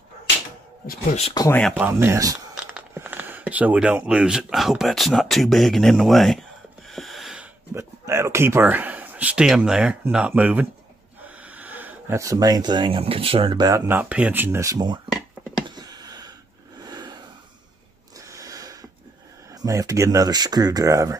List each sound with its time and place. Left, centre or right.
1.4 s speech: left
1.7 s speech: right
2.1 s speech: right
3.0 s speech: right; by 6.4 s centre
6.9 s a sound: centre
7.7 s speech: right
11.2 s a sound: centre
12.2 s speech: right
13.7 s speech: right
15.6 s a sound: right
18.1 s a sound: right
19.5 s speech: right